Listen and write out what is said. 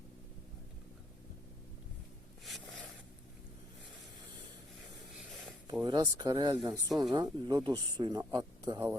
Poyraz Karayel'den sonra lodos suyuna attı hava.